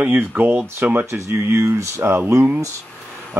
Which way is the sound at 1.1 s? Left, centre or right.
Right.